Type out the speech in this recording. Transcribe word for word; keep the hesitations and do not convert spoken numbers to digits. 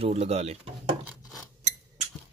ज़रूर लगा लें।